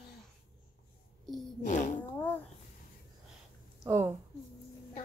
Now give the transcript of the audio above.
Ito. Oh.